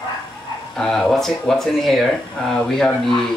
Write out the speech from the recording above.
What's in here? We have the